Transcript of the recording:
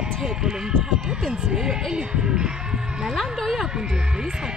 Itheko lomtshato elenziweyo elikhulu, nalaa nto iya kundivuyisa.